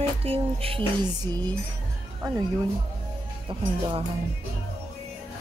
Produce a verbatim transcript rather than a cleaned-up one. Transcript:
Ito yung cheesy. Ano yun? Dahan-dahan.